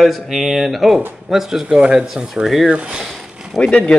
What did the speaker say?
And oh, let's just go ahead since we're here. We did get